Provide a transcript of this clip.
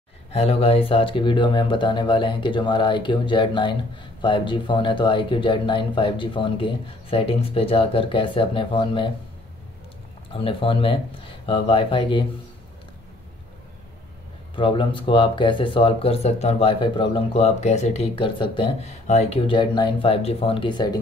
Hello guys, आज की video में हम बताने वाले हैं कि जो हमारा iQOO Z9 5G phone है, तो iQOO Z9 5G phone की सेटिंग्स पे जाकर कैसे अपने फ़ोन में वाईफाई की प्रॉब्लम्स को आप कैसे सॉल्व कर सकते हैं और वाईफाई प्रॉब्लम को आप कैसे ठीक कर सकते हैं iQOO Z9 5G phone की सेटिंग।